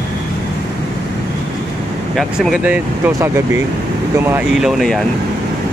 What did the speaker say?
Yan, kasi maganda ito sa gabi, itong mga ilaw na yan.